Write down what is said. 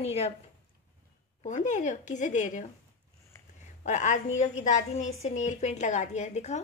Nirav phone दे रहे हो, किसे दे रहे हो? और आज नीरव की दादी ने इससे नेल पेंट लगा दिया है, दिखाओ।